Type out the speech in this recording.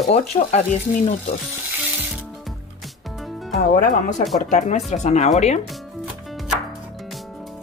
8 a 10 minutos. Ahora vamos a cortar nuestra zanahoria.